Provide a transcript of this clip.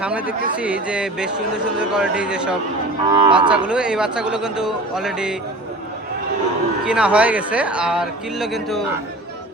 সামনে দেখতেছি যে বেশ সুন্দর সুন্দর কোয়ালিটি যেসব বাচ্চাগুলো, এই বাচ্চাগুলো কিন্তু অলরেডি কেনা হয়ে গেছে আর কিনলো কিন্তু।